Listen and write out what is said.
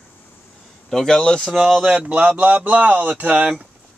Don't gotta listen to all that blah blah blah all the time.